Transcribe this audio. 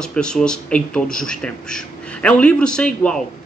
As pessoas em todos os tempos. É um livro sem igual.